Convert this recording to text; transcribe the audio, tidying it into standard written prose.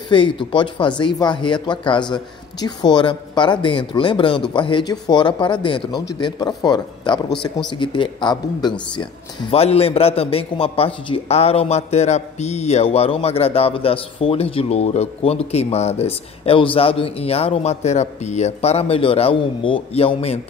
Perfeito, pode fazer e varrer a tua casa de fora para dentro. Lembrando, varrer de fora para dentro, não de dentro para fora, tá? Para você conseguir ter abundância. Vale lembrar também com uma parte de aromaterapia, o aroma agradável das folhas de louro, quando queimadas, é usado em aromaterapia para melhorar o humor e aumentar